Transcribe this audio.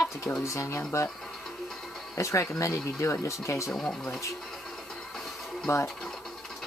To kill Xenia, but it's recommended you do it just in case it won't glitch. But